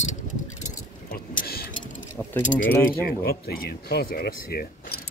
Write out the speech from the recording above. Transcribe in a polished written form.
60. Aptogen chilangan bu. Aptogen toza Rossiya.